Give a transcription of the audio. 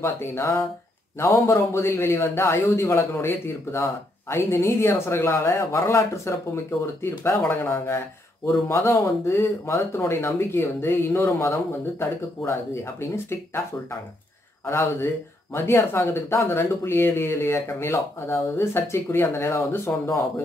பார்த்தீங்கன்னா நவம்பர் 9 வெளிவந்த அயோத்தி வழக்கினுடைய தீர்ப்பு தான். 5 நீதியரசர்களால வரலாற்று சிறப்புமிக்க ஒரு தீர்ப்பை வழங்கினாங்க. ஒரு மதம் வந்து மதத்தினுடைய நம்பிக்கையை வந்து இன்னொரு மதம் வந்து தடுக்கக்கூடாது அப்படின்னு ஸ்ட்ரிக்டா சொல்லிட்டாங்க. அதாவது மத்திய அரசாங்கத்துக்கு தான் அந்த 2.77 ஏக்கர் நிலம், அதாவது சர்ச்சைக்குரிய அந்த நிலம் வந்து சொந்தம் அப்படின்னு.